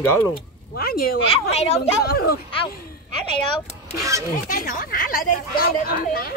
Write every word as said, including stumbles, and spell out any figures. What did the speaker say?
Gỡ luôn. Quá nhiều rồi. Thả này được chứ. Không, thả này được. Cái nhỏ thả lại đi.